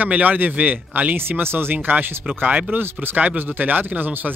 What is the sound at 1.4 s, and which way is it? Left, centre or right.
Speech, right.